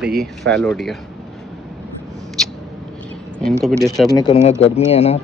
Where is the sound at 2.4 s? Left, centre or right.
Centre.